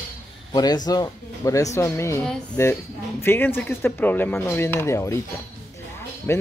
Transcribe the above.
Por eso a mí, fíjense que este problema no viene de ahorita.